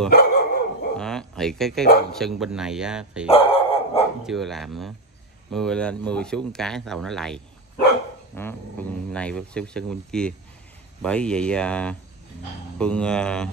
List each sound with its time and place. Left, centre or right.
0.1 s dog: left
0.9 s a sound: centre
2.1 s speech: centre
3.3 s dog: centre
4.3 s speech: centre